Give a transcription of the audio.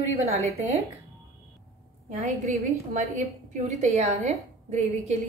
Puree बना लेते हैं एक। यहाँ एक ग्रेवी हमारी ये प्यूरी तैयार है ग्रेवी के लिए।